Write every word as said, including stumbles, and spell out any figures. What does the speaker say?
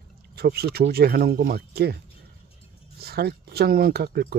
접수 조제하는 거 맞게 살짝만 깎을 거예요.